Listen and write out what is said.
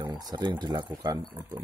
Yang sering dilakukan untuk